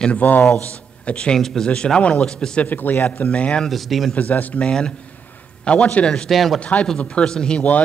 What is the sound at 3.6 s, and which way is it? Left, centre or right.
Speech, centre.